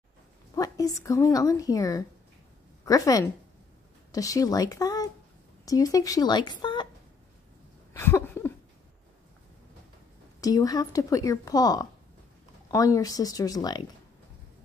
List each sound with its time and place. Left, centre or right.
0.6 s a woman's voice: centre
7.9 s a sound: centre
10.4 s speech: centre